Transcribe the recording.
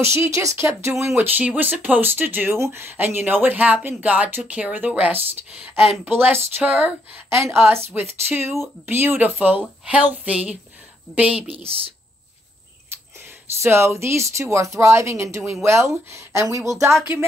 She just kept doing what she was supposed to do, and you know what happened? God took care of the rest and blessed her and us with two beautiful, healthy babies. So these two are thriving and doing well, and we will document.